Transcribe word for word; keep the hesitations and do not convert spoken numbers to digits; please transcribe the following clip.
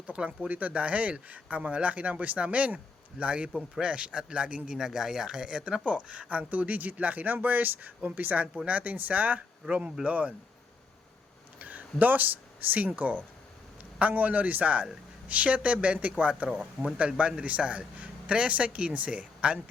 Tutok lang po dito dahil ang mga lucky numbers namin lagi pong fresh at laging ginagaya. Kaya eto na po ang two-digit lucky numbers. Umpisahan po natin sa Romblon. two five, Angono Rizal, seven twenty-four, Montalban Rizal, thirteen fifteen,